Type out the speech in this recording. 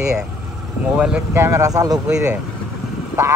মোবাইলের ক্যামেরা চালু কইরে।